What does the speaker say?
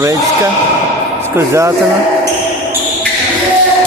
Рецька з Козятина.